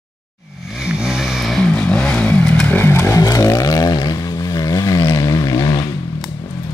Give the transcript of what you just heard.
(no speech)